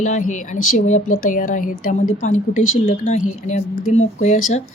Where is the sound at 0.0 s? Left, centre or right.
Left.